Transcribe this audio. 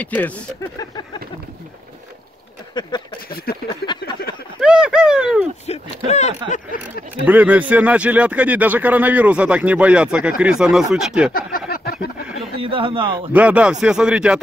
Блин, и все начали отходить, даже коронавируса так не боятся, как Криса на сучке. Чтоб ты не догнал. Да, все, смотрите,